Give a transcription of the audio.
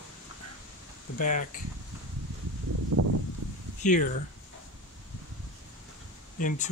The back here into